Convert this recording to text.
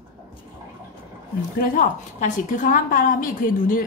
그래서 다시 그 강한 바람이 그의 눈을.